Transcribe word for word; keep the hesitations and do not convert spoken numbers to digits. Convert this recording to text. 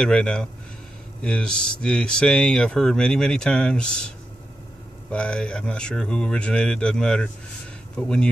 Right now is the saying I've heard many, many times by, I'm not sure who originated, doesn't matter. But when you